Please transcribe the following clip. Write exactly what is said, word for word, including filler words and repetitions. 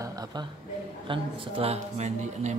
Apa kan setelah main di.